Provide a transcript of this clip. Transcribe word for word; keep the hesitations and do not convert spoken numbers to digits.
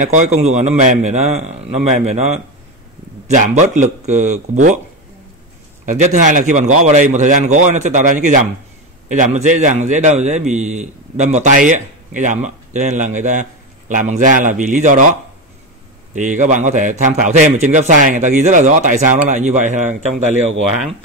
Có cái công dụng là nó mềm để nó nó mềm để nó giảm bớt lực của búa. Thứ nhất, thứ hai là khi bạn gõ vào đây một thời gian gỗ nó sẽ tạo ra những cái dằm, cái dằm nó dễ dàng dễ đâm, dễ bị đâm vào tay ấy, cái dằm ấy. Cho nên là người ta làm bằng da là vì lý do đó. Thì các bạn có thể tham khảo thêm ở trên website, người ta ghi rất là rõ tại sao nó lại như vậy trong tài liệu của hãng.